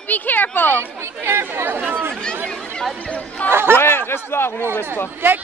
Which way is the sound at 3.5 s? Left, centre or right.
Right.